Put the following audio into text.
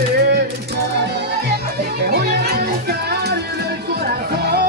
Te voy a arrancar del corazón.